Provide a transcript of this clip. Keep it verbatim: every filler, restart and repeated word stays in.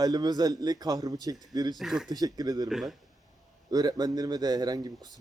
Ailem özellikle kahrımı çektikleri için çok teşekkür ederim ben. Öğretmenlerime de herhangi bir kusur.